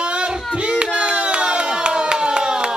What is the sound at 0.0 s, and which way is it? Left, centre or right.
Child singing, right.